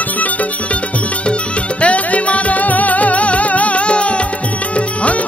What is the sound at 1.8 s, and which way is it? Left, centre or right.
Music, left.